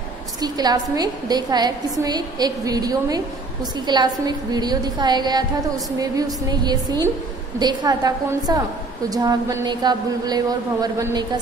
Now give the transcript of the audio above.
उसकी क्लास में देखा है। किसमें? एक वीडियो में। उसकी क्लास में एक वीडियो दिखाया गया था, तो उसमें भी उसने ये सीन देखा था। कौन सा? तो झाग बनने का, बुलबुले और भंवर बनने का।